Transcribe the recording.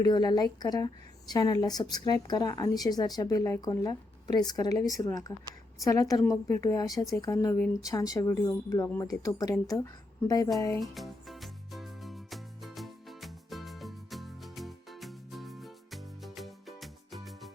व्हिडिओला लाईक करा, चॅनलला सबस्क्राईब करा आणि शेजारच्या बेल आयकॉनला प्रेस करायला विसरू नका. चला तर मग भेटूया अशाच एका नवीन छानशा व्हिडिओ ब्लॉगमध्ये. तोपर्यंत बाय बाय.